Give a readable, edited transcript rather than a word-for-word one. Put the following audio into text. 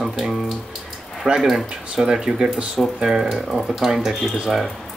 Something fragrant so that you get the soap there of the kind that you desire.